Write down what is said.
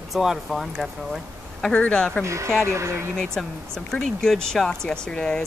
It's a lot of fun, definitely. I heard from your caddy over there, you made some pretty good shots yesterday.